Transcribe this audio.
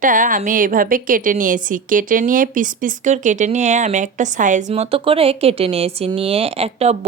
আমি এভাবে কেটে নিয়েছি। কেটে নিয়ে পিস পিস করে কেটে নিয়ে আমি একটা সাইজ মতো করে কেটে নিয়েছি। নিয়ে একটা